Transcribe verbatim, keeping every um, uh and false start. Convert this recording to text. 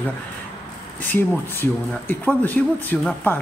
Si emoziona e quando si emoziona parla.